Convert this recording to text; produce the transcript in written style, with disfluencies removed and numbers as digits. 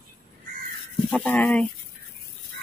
Bye bye.